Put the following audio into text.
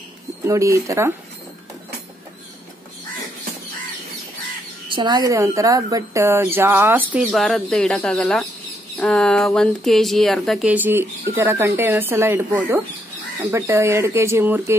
ನೋಡಿ, ಈ ತರ ಚೆನ್ನಾಗಿದೆ ಒಂಥರ. ಬಟ್ ಜಾಸ್ತಿ ಭಾರದ್ದು ಇಡಕ್ಕಾಗಲ್ಲ. 1 kg, ಅರ್ಧ kg ಈ ತರ ಕಂಟೈನರ್ಸ್ ಎಲ್ಲ ಇಡ್ಬೋದು. But 2 kg, 3 kg.